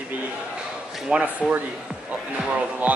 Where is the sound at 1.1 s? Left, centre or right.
Right.